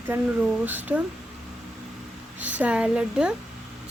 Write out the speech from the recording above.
Chicken roast, salad.